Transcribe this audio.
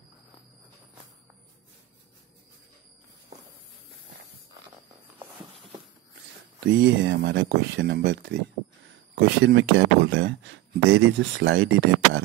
तो ये है हमारा question number 3। Question में क्या बोल रहा है, there is a slide in a park.